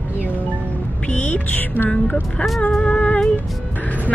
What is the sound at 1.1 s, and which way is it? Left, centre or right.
Speech, left.